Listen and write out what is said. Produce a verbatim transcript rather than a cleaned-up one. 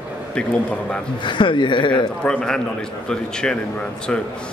Big lump of a man. Yeah, yeah. I broke my hand on his bloody chin in round two.